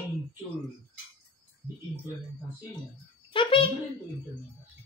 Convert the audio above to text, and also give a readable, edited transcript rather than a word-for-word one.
Muncul di implementasinya. Tapi benerin tuh implementasi.